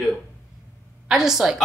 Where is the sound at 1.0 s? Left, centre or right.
Centre.